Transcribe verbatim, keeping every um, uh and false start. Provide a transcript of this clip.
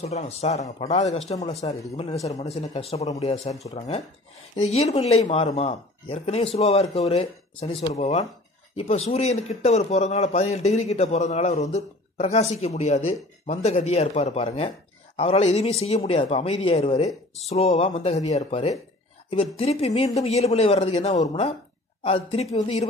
சொல்கிறாங்க, சார் நாங்கள் படாத கஷ்டம் இல்லை சார், இதுக்கு மேலே என்ன சார் மனுஷனை கஷ்டப்பட முடியாது சார்னு சொல்கிறாங்க. இது இயல்பு நிலை மாறுமா? ஏற்கனவே ஸ்லோவாக இருக்கவர் சனீஸ்வர பகவான், இப்போ சூரியன் கிட்ட அவர் போகிறதுனால பதினேழு டிகிரி கிட்ட போகிறதுனால அவர் வந்து பிரகாசிக்க முடியாது, மந்தகதியாக இருப்பார் பாருங்க. அவரால் எதுவுமே செய்ய முடியாது, இப்போ அமைதியாயிருவார், ஸ்லோவாக மந்தகதியாக இருப்பார். இவர் திருப்பி மீண்டும் இயல்பு நிலை வர்றதுக்கு என்ன வரும்னா, அது திருப்பி வந்து இருபது.